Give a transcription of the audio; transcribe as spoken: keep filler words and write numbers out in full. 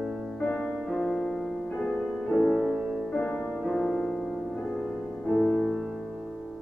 (no speech)